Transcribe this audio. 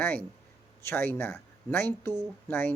China, 9299.